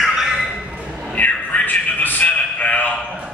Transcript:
You're preaching to the Senate, pal.